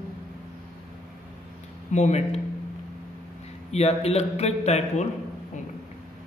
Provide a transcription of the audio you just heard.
Moment या electric dipole moment.